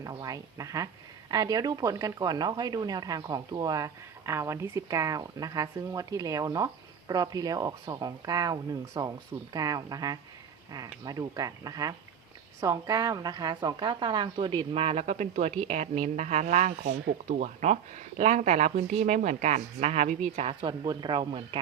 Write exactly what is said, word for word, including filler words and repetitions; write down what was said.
เอาไว้นะคะอ่าเดี๋ยวดูผลกันก่อนเนาะค่อยดูแนวทางของตัวอ่าวันที่ สิบเก้า นะคะ ซึ่งงวดที่แล้วเนาะรอบที่แล้วออก สอง เก้า หนึ่ง สอง ศูนย์ เก้า นะคะ อ่ามาดูกันนะคะ สองเก้า นะคะ สองเก้า ตารางตัวเด่นมาแล้วก็เป็นตัวที่แอดเน้นนะคะ ล่างของ หก ตัวเนาะล่างแต่ละพื้นที่ไม่เหมือนกันนะคะพี่ๆจ๋าส่วนบนเราเหมือนกัน